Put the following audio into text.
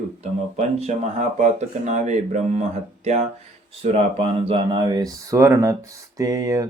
उत्तम. पंच महापातक नावे ब्रह्महत्या सुरापान जाणावे. स्वर्णस्तेय.